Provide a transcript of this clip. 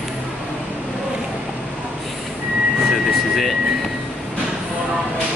So this is it.